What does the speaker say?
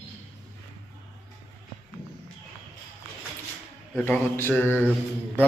এটা হচ্ছে।